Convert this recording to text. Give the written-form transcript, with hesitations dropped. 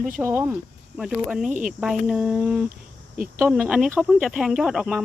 ผู้ชมมาดูอันนี้อีกใบหนึ่งอีกต้นหนึ่งอันนี้เขาเพิ่งจะแทงยอดออกมา